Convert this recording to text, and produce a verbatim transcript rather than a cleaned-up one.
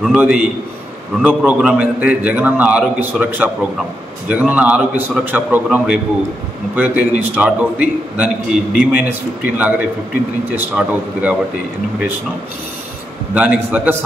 రెండోది రెండో ప్రోగ్రాం ఏంటంటే జగనన్న ఆరోగ్య సురక్ష ప్రోగ్రాం. జగనన్న ఆరోగ్య సురక్ష ప్రోగ్రాం రేపు ముప్పై తేదీని స్టార్ట్ అవుద్ది. దానికి D minus fifteen లాగా రేపు ఫిఫ్టీన్త్ నుంచే స్టార్ట్ అవుతుంది కాబట్టి ఎన్యూమరేషను దానికి తగ్గ.